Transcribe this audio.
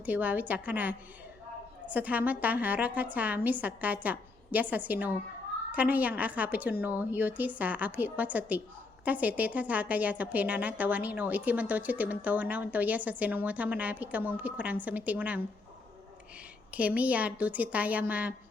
devā vicakkhaṇā, sadāmattā hāragajā missakā ca yasassino. Thanayaṃ āgā pajjunno yo disā abhivassati. Dasete dasadhā kāyā sabbe nānattavaṇṇino, iddhimanto jutimanto vaṇṇavanto yasassino, modamānā abhikkāmuṃ bhikkhūnaṃ samitiṃ vanaṃ. Khemiyā tusitā yāmā